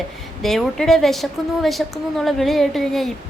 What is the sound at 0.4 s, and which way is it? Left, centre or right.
A woman's voice, centre.